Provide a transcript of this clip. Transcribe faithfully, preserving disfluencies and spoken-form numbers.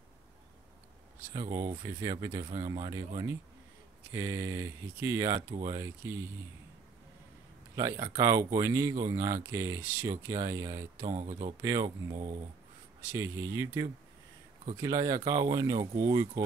Sa ko whiwhia pito whainga mārie ko ni, ke hiki atu ai ki lai akau koe ni ko ngā ke sio ki ai ai tonga ko tō peo mo sio i he YouTube. Ko ki lai akau ni o kui ko.